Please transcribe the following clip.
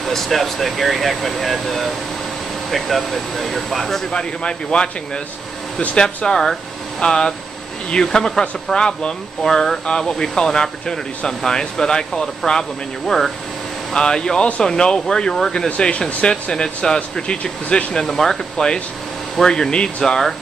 The steps that Gary Hekman had picked up in your class. For everybody who might be watching this, the steps are you come across a problem, or what we call an opportunity sometimes, but I call it a problem in your work. You also know where your organization sits in its strategic position in the marketplace, where your needs are.